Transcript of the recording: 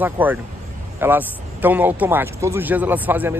acordam. Elas estão no automático. Todos os dias elas fazem a